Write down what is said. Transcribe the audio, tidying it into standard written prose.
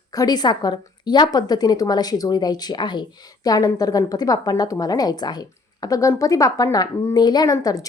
खडीसाखर या पद्धतीने तुम्हाला शिजोळी द्यायची आहे. त्यानंतर गणपती बाप्पांना तुम्हाला न्यायचं आहे. आता गणपती बाप्पांना नेल्यानंतर.